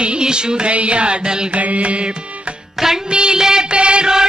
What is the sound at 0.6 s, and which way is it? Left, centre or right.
Music, right.